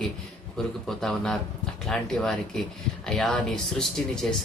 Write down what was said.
కూరుకుపోతా ఉన్నారు. అట్లాంటి వారికి అయా నీ సృష్టిని చేసిన.